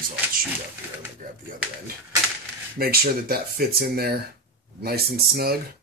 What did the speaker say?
It's all chewed up here. Let me grab the other end. Make sure that that fits in there nice and snug.